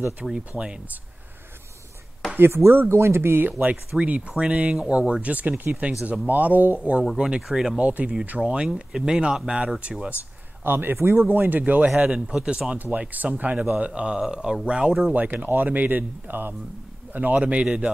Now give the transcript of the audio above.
The three planes. If we're going to be like 3D printing, or we're just going to keep things as a model, or we're going to create a multi-view drawing, it may not matter to us. If we were going to go ahead and put this onto like some kind of a router, like an automated